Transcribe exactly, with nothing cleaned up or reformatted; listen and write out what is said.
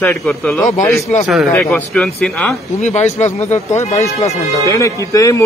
Decide करतलो. तो बावीस प्लस म्हणटा ते आता. कॉन्स्टिट्युएन्सीन आ. तुम्ही बावीस प्लस म्हणटा, तोय बावीस प्लस म्हणटा. तेणे कितेंय.